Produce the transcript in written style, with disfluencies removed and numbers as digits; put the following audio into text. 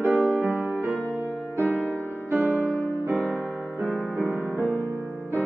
(no speech)